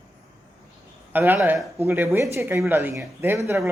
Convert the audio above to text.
அதனால் உங்களுடைய முயற்சியை கைவிடாதீங்க. தேவேந்திர.